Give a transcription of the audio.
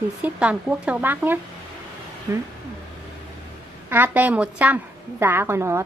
Thì ship toàn quốc cho bác nhé. AT100 giá của nó.